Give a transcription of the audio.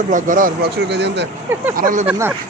Blog গরর, blog শুরু গরি দিয়ন দে। আঁরারে লইবেন না?